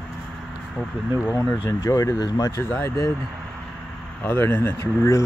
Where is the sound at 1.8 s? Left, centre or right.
Left.